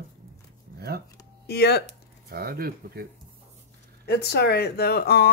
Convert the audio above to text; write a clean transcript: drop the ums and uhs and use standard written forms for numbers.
Yep. Yep. Got a duplicate. It's alright though.